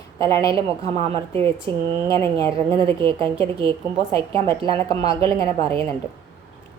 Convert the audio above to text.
തലണയിൽ മുഖം അമർത്തി വെച്ച് ഇങ്ങനെ ഞെരങ്ങുന്നത് കേൾക്കാം, എനിക്കത് കേൾക്കുമ്പോൾ സഹിക്കാൻ പറ്റില്ല എന്നൊക്കെ മകളിങ്ങനെ പറയുന്നുണ്ട്.